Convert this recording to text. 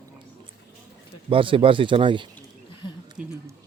ಬಾರಿಸಿ ಬಾರಿಸಿ ಚೆನ್ನಾಗಿ.